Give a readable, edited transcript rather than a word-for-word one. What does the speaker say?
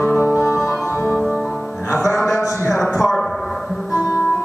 And I found out she had a partner.